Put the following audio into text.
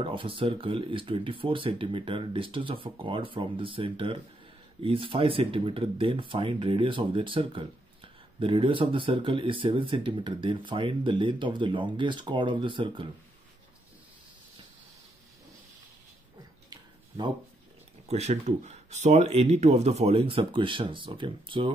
Of a circle is 24 centimeter. Distance of a chord from the center is 5 centimeter. Then find radius of that circle. The radius of the circle is 7 centimeter. Then find the length of the longest chord of the circle. Now question 2. Solve any two of the following sub questions. Okay, so